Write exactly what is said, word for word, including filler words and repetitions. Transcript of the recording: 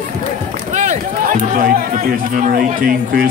To the plate, the pitcher number eighteen, Chris.